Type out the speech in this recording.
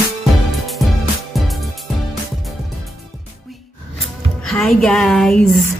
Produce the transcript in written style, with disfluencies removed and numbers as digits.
Hi guys!